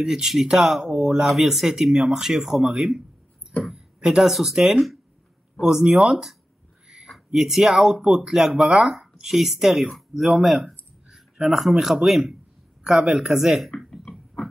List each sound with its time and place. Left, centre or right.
0.0 s speech: centre
3.7 s a sound: centre
4.2 s speech: centre
7.3 s speech: centre
10.4 s a sound: centre
11.3 s speech: centre